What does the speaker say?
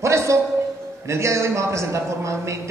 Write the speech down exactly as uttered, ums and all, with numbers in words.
Por eso, en el día de hoy me voy a presentar formalmente.